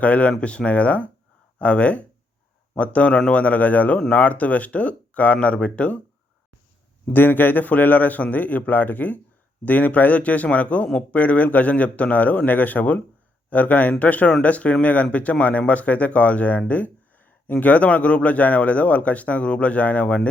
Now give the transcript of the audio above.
కైలు కనిపిస్తున్నాయి కదా, అవే. మొత్తం 200 గజాలు, north west corner bit. దీనికైతే ఫుల్ ఎల్ఆర్ఎస్ ఉంది ఈ ప్లాట్కి. దీని ప్రైస్ వచ్చేసి మనకు 37,000 గజం చెప్తున్నారు, నెగోషియబుల్. ఎవరికైనా ఇంట్రెస్టెడ్ ఉంటే స్క్రీన్ మీద కనిపించే మా నెంబర్స్కి అయితే కాల్ చేయండి. ఇంకెవరైతే మన గ్రూప్లో జాయిన్ అవ్వలేదో వాళ్ళు ఖచ్చితంగా గ్రూప్లో జాయిన్ అవ్వండి.